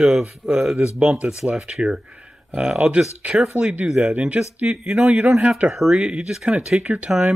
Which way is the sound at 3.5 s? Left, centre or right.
Centre.